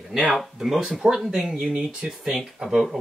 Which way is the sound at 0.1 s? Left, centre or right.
Centre.